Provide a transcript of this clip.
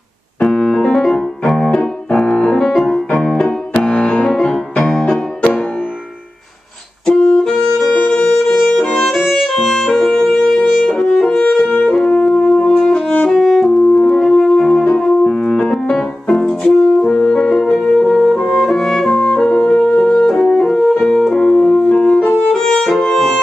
(no speech)